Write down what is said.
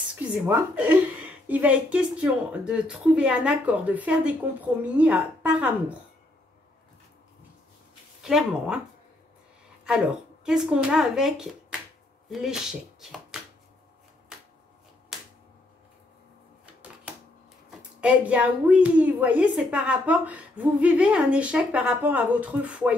Excusez-moi. Il va être question de trouver un accord, de faire des compromis par amour. Clairement, hein. Alors, qu'est-ce qu'on a avec l'échec? Eh bien oui, vous voyez, c'est par rapport, vous vivez un échec par rapport à votre foyer.